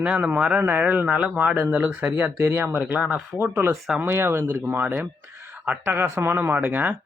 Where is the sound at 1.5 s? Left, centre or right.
Right.